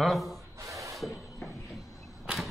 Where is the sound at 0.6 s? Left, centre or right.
Right.